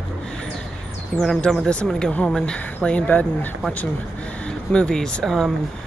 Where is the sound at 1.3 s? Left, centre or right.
Centre.